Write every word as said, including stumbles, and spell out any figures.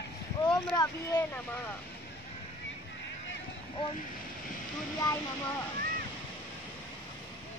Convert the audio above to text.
ઓમ રવિએ નમઃ. ઓમ સૂર્યાય નમઃ.